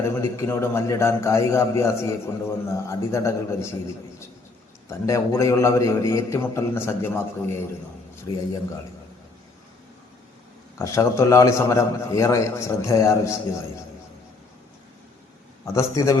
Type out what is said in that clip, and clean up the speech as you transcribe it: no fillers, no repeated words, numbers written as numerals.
അടിമിടുക്കിനോട് മല്ലിടാൻ കായികാഭ്യാസിയെ കൊണ്ടുവന്ന് അടിതടകൾ പരിശീലിപ്പിച്ചു. തന്റെ കൂടെയുള്ളവരെ ഒരു ഏറ്റുമുട്ടലിന് സജ്ജമാക്കുകയായിരുന്നു ശ്രീ അയ്യങ്കാളി. കർഷകത്തൊഴിലാളി സമരം ഏറെ ശ്രദ്ധയാർജിച്ചതായിരുന്നു. അധസ്ഥിത.